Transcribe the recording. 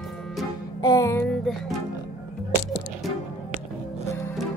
And